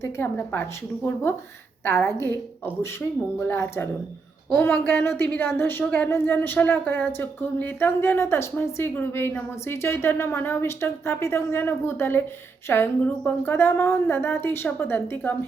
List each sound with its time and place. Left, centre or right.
0.3 s speech: left
3.4 s speech: left
5.8 s speech: centre
6.1 s speech: left